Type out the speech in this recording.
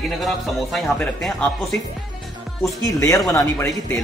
लेकिन अगर आप समोसा यहाँ पे रखते हैं आपको सिर्फ उसकी लेयर बनानी पड़ेगी तेल।